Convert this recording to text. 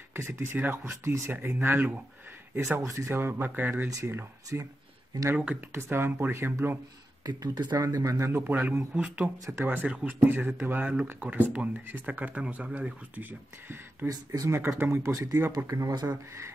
Que se te hiciera justicia en algo. Esa justicia va a caer del cielo, ¿sí? En algo que tú te estaban, por ejemplo, que tú te estaban demandando por algo injusto, se te va a hacer justicia, se te va a dar lo que corresponde. Si esta carta nos habla de justicia. Entonces es una carta muy positiva porque no vas a